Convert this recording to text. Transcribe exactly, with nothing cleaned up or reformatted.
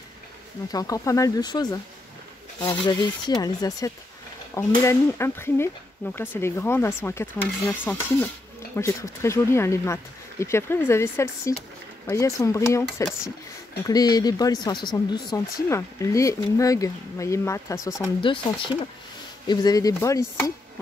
Donc il y a encore pas mal de choses. Alors vous avez ici hein, les assiettes en mélamine imprimée. Donc là, c'est les grandes, elles sont à quatre-vingt-dix-neuf centimes. Moi, je les trouve très jolies, hein, les mates. Et puis après, vous avez celles-ci. Vous voyez, elles sont brillantes, celles-ci. Donc les, les bols, ils sont à soixante-douze centimes. Les mugs, vous voyez, mat à soixante-deux centimes. Et vous avez des bols ici.